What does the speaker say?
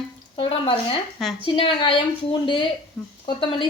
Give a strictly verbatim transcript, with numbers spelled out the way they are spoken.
சொல்றேன் பாருங்க. சின்ன வெங்காயம், பூண்டு, கொத்தமல்லி.